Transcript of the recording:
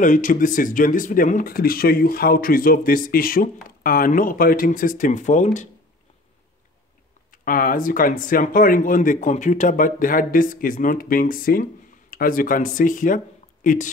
Hello YouTube, this is John. In this video, I'm going to quickly show you how to resolve this issue. No operating system found. As you can see, I'm powering on the computer, but the hard disk is not being seen. As you can see here, it